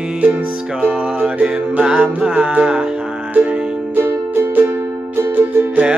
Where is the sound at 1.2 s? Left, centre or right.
Right.